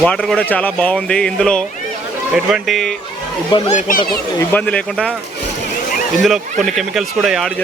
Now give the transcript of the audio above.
Water కూడా చాలా బాగుంది. ఇందులో ఎటువంటి ఇబ్బంది లేకుండా ఇందులో కొన్ని కెమికల్స్ కూడా యాడ్.